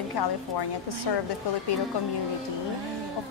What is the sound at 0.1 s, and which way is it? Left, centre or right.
Speech, left.